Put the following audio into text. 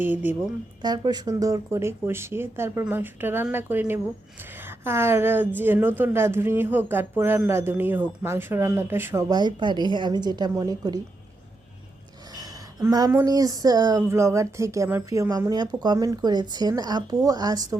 দিয়ে দিব। তারপর সুন্দর করে কষিয়ে তারপর মাংসটা রান্না করে নেব। আর যে নতুন রাঁধুনি হোক আর পুরান রাঁধুনি হোক, মাংস রান্নাটা সবাই পারে, আমি যেটা মনে করি। মামুনিস ব্লগার থেকে আমার প্রিয় মামুনি আপু কমেন্ট করেছেন, আপু আজ।